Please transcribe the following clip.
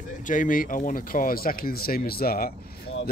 Jamie, I want a car exactly the same as that.